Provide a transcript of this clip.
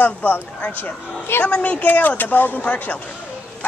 Love bug, aren't you? Yeah. Come and meet Gail at the Baldwin Park Shelter.